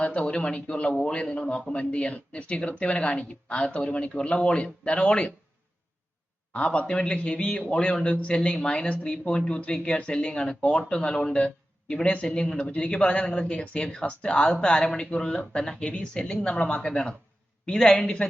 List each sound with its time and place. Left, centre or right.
0.0 s speech: left
6.5 s a man's voice: left